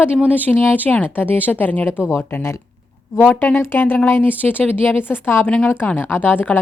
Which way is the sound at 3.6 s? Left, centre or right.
Left.